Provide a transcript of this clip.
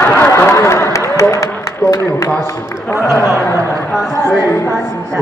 都没有发行。马上来发行一下。